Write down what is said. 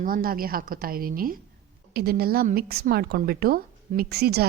ಒಂದೊಂದಾಗಿ ಹಾಕೋತಾ ಇದ್ದೀನಿ. ಇದನ್ನೆಲ್ಲ ಮಿಕ್ಸ್ ಮಾಡ್ಕೊಂಡ್ಬಿಟ್ಟು ಮಿಕ್ಸಿ ಜಾರ್.